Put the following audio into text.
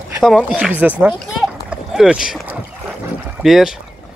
Tamam, iki pizzasına. 3 1.